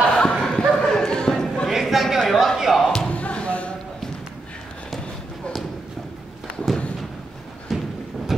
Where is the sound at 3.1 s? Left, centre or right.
Left.